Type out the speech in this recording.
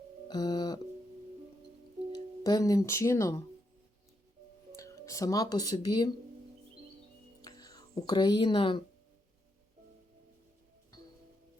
Певним чином сама по собі Україна.